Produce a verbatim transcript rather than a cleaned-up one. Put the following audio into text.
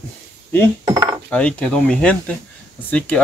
Y ahí quedó, mi gente. Así que